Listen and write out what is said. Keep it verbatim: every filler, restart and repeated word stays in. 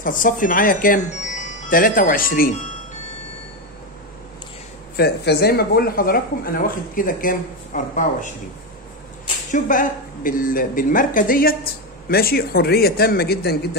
هتصفي معايا كام؟ تلاتة وعشرين. فزي ما بقول لحضراتكم أنا واخد كده كام؟ أربعة وعشرين. شوف بقى بالماركه ديت، ماشي، حرية تامة جدا جدا.